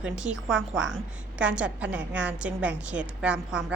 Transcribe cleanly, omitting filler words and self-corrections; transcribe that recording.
พื้นที่กว้างขวาง การจัดแผนกงานจึงแบ่งเขตตามความ